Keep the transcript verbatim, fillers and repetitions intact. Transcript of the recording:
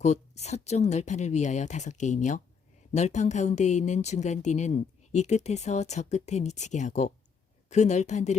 곧 서쪽 널판을 위하여 다섯 개이며 널판 가운데에 있는 중간띠는 이 끝에서 저 끝에 미치게 하고 그 널판들을.